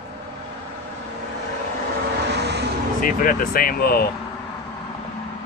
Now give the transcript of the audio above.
See if we got the same little.